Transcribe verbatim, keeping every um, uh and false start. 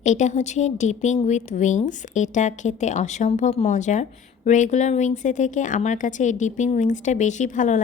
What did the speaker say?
এটা হচ্ছে dipping with wings. এটা খেতে অসম্ভব মজার। রেগুলার উইংসের থেকে আমার কাছে এই ডিপিং উইংসটা বেশি ভালো।